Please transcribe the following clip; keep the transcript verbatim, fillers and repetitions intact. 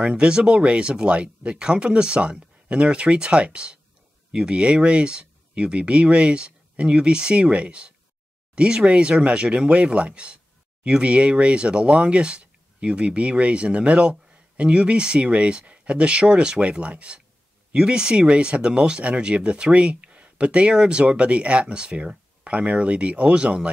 Are invisible rays of light that come from the sun, and there are three types: U V A rays, U V B rays, and U V C rays. These rays are measured in wavelengths. U V A rays are the longest, U V B rays in the middle, and U V C rays have the shortest wavelengths. U V C rays have the most energy of the three, but they are absorbed by the atmosphere, primarily the ozone layer.